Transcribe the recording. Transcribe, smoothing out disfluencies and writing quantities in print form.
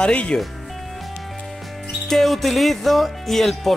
Amarillo que utilizo y el por